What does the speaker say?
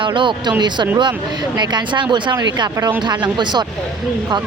าวโลกจงมีส่วนร่วมในการสร้างบุญสร้างบารมีกับโรงทานหลวงปู่สด ขอ